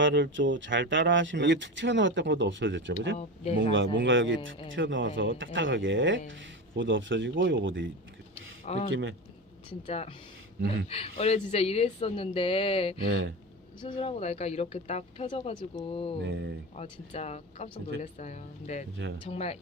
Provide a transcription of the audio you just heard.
좀 잘 따라 하시면 이게 툭 튀어나왔던 것도 없어졌죠, 그죠? 네, 맞아요. 뭔가 여기 툭 튀어나와서 딱딱하게 그것도 없어지고 요것도 느낌에 진짜 원래 진짜 이랬었는데 수술하고 나니까 이렇게 딱 펴져가지고 아 진짜 깜짝 놀랐어요. 근데 그죠. 정말.